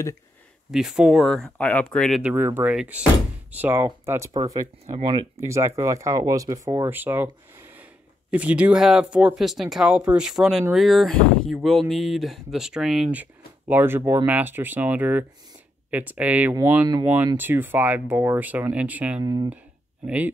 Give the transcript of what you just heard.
Before I upgraded the rear brakes. So that's perfect. I want it exactly like how it was before. So if you do have 4-piston calipers front and rear, you will need the Strange larger bore master cylinder. It's a 1125 bore, so an inch and an eighth.